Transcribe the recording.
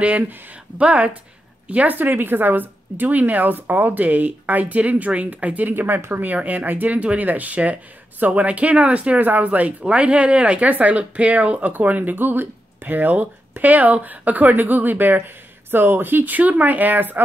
In. But yesterday, because I was doing nails all day, I didn't drink, I didn't get my Premier in, I didn't do any of that shit. So when I came down the stairs, I was like lightheaded. I guess I looked pale according to Googly. Pale according to Googly Bear. So he chewed my ass.